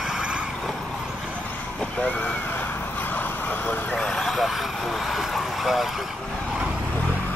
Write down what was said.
Better than what he had. Got people 16, 5, 15.